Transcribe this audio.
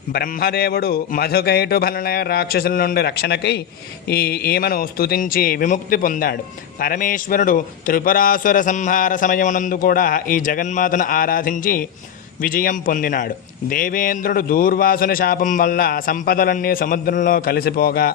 బ్రహ్మదేవుడు మధుకైటభులనే రాక్షసుల నుండి రక్షణకై ఈమెను స్తుతించి విముక్తి పొందాడు. పరమేశ్వరుడు త్రిపురాసుర సంహార సమయమునందు కూడా ఈ జగన్మాతను ఆరాధించి విజయం పొందినాడు. దేవేంద్రుడు దూర్వాసుని శాపం వల్ల సంపదలన్నీ సముద్రంలో కలిసిపోగా.